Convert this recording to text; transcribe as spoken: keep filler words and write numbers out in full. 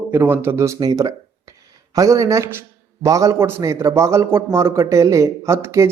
ಇರುವಂಥದ್ದು ಸ್ನೇಹಿತರೆ. ಹಾಗಾದರೆ ನೆಕ್ಸ್ಟ್ ಬಾಗಲಕೋಟ್ ಸ್ನೇಹಿತರೆ. ಬಾಗಲಕೋಟ್ ಮಾರುಕಟ್ಟೆಯಲ್ಲಿ ಹತ್ತು ಕೆ.